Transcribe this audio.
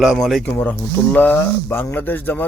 Assalamu alaikum warahmatullah. Bangladec Jamaat.